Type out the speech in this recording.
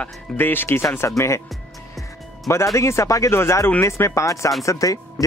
देश की संसद में है। बता दें कि सपा के 2019 में 5 सांसद थे।